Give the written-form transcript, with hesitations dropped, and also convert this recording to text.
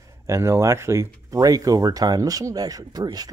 And they'll actually break over time. This one's actually pretty strong.